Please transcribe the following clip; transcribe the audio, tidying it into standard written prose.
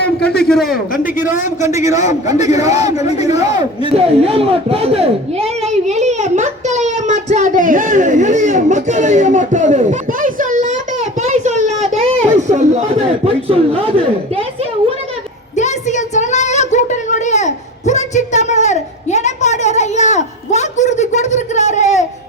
கண்டிக்கிறோம், கண்டிக்கிறோம், கண்டிக்கிறோம், கண்டிக்கிறோம், கண்டிக்கிறோம். ஏமாற்றாதே. ஏழை எளிய மக்களை ஏமாற்றாதே. ஏழை எளிய மக்களை ஏமாற்றாதே. பொய் சொல்லாதே, பொய் சொல்லாதே. பொய் சொல்லாதே, பொய் சொல்லாதே. தேசிய ஊரக தேசிய ஜனநாயக கூட்டணியினுடைய புரட்சி தமிழர் எடப்பாடி ஐயா வாக்குறுதி கொடுத்திருக்கிறாரு.